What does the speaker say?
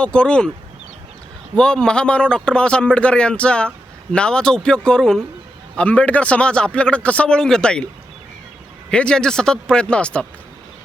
करून व महामानव डॉक्टर बाबासाहेब आंबेडकर यांचा नावाचा उपयोग करून आंबेडकर समाज आपल्याकडे कसा वळून घेता येईल, हेच यांचे सतत प्रयत्न असतात.